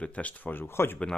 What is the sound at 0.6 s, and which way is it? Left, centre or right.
Speech, left.